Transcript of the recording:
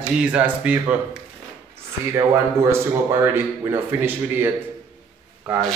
Jesus, people. See the one door swing up already. We not finished with it yet. Cause